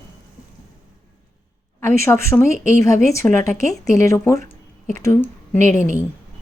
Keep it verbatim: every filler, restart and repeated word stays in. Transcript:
আমি সবসময় এইভাবে ছোলাটাকে তেলের ওপর একটু নেড়ে নিই।